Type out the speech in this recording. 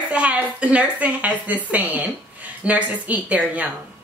Nursing has this saying, nurses eat their young.